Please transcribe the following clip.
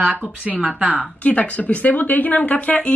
Κοψίματα. Κοίταξε, πιστεύω ότι έγιναν κάποια.